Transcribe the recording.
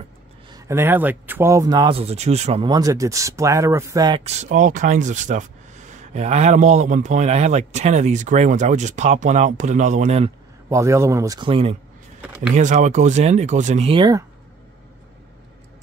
And they had like 12 nozzles to choose from. The ones that did splatter effects, all kinds of stuff. Yeah, I had them all at one point. I had like 10 of these gray ones. I would just pop one out and put another one in while the other one was cleaning. And here's how it goes in. It goes in here.